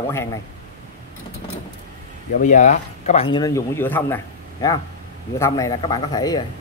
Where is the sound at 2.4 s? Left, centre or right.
Left; by 4.2 s centre.